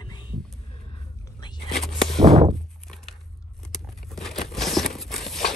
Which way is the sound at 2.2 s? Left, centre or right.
Centre.